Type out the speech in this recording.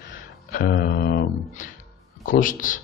Cost.